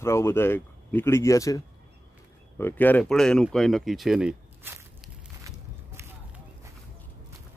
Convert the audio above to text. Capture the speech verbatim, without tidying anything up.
પથરાઓ બધા નીકળી ગયા છે. હવે ક્યારે પડે એનું કંઈ નક્કી છે નહીં.